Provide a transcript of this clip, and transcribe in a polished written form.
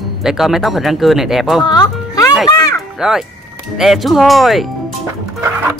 Để coi mái tóc hình răng cưa này đẹp không? 1, 2, 3. Rồi, đè xuống thôi.